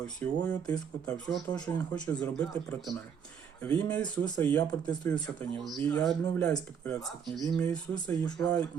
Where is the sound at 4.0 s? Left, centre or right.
Centre.